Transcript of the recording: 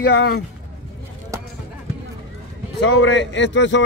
Sobre, esto es sobre.